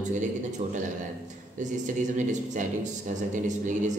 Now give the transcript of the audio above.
देखिए कितना छोटा लग रहा है। तो इस तरीके से अपने सेटिंग्स कर सकते हैं डिस्प्ले की। जैसे।